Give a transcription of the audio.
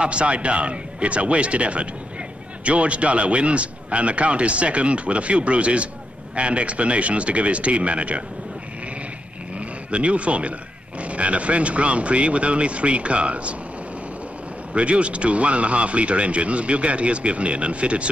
Upside down. It's a wasted effort. George Duller wins, and the Count is second with a few bruises and explanations to give his team manager. The new formula, and a French Grand Prix with only three cars. Reduced to 1.5-litre engines, Bugatti has given in and fitted